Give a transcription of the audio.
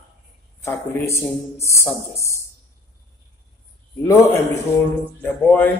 calculation subjects. Lo and behold, the boy